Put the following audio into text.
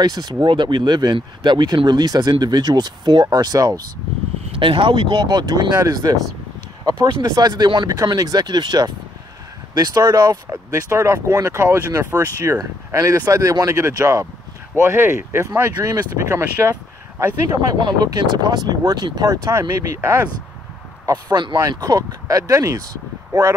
Crisis world that we live in that we can release as individuals for ourselves. And how we go about doing that is this. A person decides that they want to become an executive chef. They start off going to college in their first year, and they decide that they want to get a job. Well, hey, if my dream is to become a chef, I think I might want to look into possibly working part-time, maybe as a frontline cook at Denny's or at